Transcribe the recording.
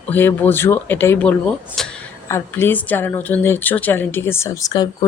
হয়ে বোঝো, এটাই বলবো। আর প্লিজ যারা নতুন দেখছো, চ্যানেলটিকে সাবস্ক্রাইব করে।